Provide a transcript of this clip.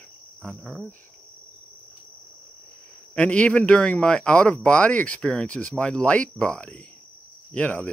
on earth. And even during my out-of-body experiences, my light body, you know,